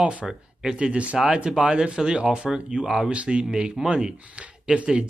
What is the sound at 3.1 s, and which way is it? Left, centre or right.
Speech, right.